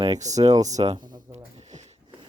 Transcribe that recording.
Excelsa.